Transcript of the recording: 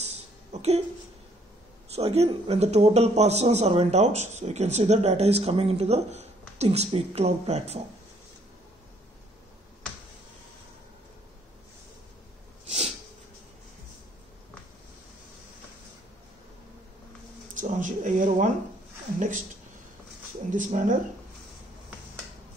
Okay, so again when the total persons are went out, so you can see the data is coming into the ThingSpeak cloud platform. So year 1 and next, so in this manner.